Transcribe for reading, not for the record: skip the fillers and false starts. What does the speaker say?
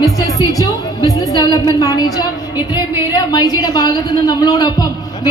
Mister Siju, business development manager. ഇത്രയും പേര് മൈജിയുടെ ഭാഗത്ത് നിന്ന് നമ്മളോടൊപ്പം.